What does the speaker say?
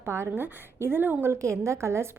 பாருங்கள். இதில் உங்களுக்கு எந்த கலர்ஸ்